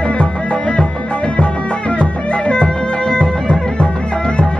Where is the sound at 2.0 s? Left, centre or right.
Left.